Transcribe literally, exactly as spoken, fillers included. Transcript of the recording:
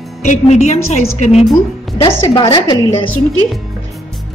एक medium size का नींबू, दस से बारह कली लहसुन की।